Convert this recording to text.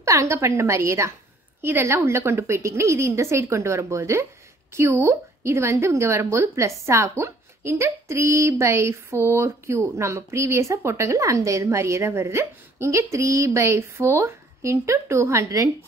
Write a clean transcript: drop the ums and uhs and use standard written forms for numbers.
இப்போ அங்கே பண்ண மாதிரியே தான் இதெல்லாம் உள்ளே கொண்டு போயிட்டிங்கன்னா, இது இந்த சைடு கொண்டு வரும்போது q, இது வந்து இங்கே வரும்போது ப்ளஸ் ஆகும். இந்த 3 by 4 q நம்ம ப்ரீவியஸாக போட்டாங்கல்ல, அந்த இது மாதிரியே தான் வருது. இங்கே 3 by 4 into 200.